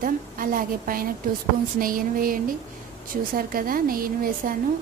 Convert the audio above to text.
అలాగే పైన 2 స్పూన్స్ నెయ్యిని వేయండి. చూసారు కదా, నెయ్యిని వేసాను.